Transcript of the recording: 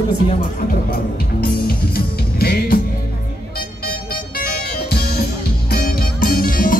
Que se llama Atrapado.